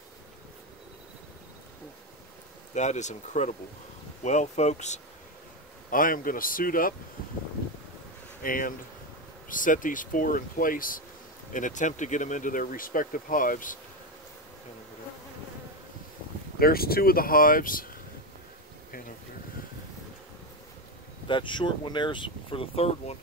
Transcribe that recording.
That is incredible. Well, folks, I am going to suit up and set these four in place and attempt to get them into their respective hives. There's two of the hives. Pan over there. That short one there's for the third one.